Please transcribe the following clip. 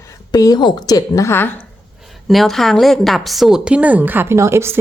ปี 67 นะคะ แนวทางเลขดับสูตรที่ 1 ค่ะพี่น้อง FC.